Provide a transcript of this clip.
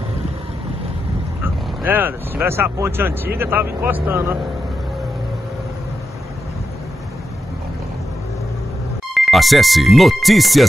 Né, Anderson? Se tivesse a ponte antiga, tava encostando, ó. Acesse notícias.